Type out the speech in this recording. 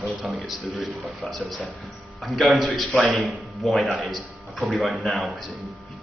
By the time it gets to the root, quite flat surface there. I can go into explaining why that is. I probably won't now because it